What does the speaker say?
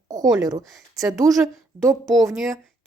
кольору. Це дуже доповнює.